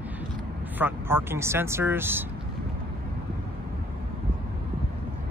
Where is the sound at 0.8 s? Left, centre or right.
Centre.